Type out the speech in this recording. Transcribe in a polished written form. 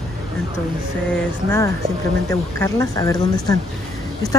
Entonces, nada, simplemente buscarlas a ver dónde están. Esta